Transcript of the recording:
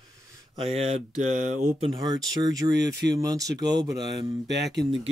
I had open heart surgery a few months ago, but I'm back in the